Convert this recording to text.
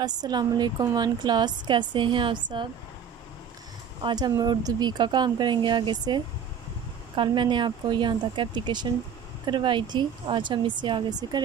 अस्सलाम वालेकुम one class, कैसे हैं आप सब। आज हम उर्दू बी का काम करेंगे आगे से। कल मैंने आपको यहाँ तक एप्लीकेशन करवाई थी, आज हम इसे आगे से करेंगे।